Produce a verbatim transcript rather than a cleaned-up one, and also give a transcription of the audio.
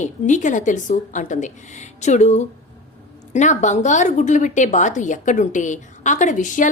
నీకెలా తెలుసు అంటుంది. చూడు, నా బంగారు గుడ్లు పెట్టే బాతు ఎక్కడుంటే అక్కడ విషయాలు.